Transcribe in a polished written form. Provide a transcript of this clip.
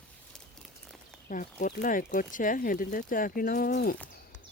ฝากกดไลค์กดแชร์ให้ด้วยนะจ้าพี่น้อง